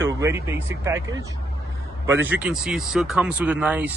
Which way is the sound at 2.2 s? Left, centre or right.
Centre.